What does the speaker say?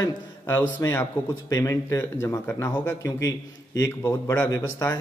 उसमें आपको कुछ पेमेंट जमा करना होगा, क्योंकि ये एक बहुत बड़ा व्यवस्था है।